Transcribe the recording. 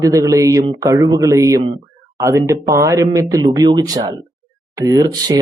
സാധ്യതകളെയും കഴിവുകളെയും അതിന്റെ പാരമ്യത്തിൽ ഉപയോഗിച്ചാൽ തീർച്ചയായും.